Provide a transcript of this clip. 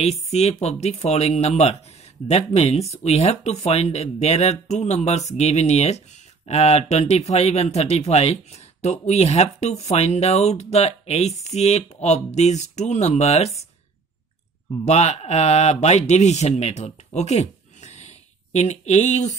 HCF of the following number. That means we have to find, there are two numbers given here, 25 and 35. So we have to find out the HCF of these two numbers by division method. Okay. In AUC.